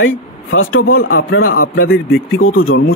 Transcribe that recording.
তাই first of all আপনারা আপনাদের ব্যক্তিগত জন্ম